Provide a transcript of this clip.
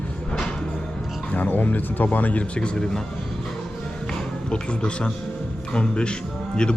Yani omletin tabağına 28 grivna. 30 desen 15, 7.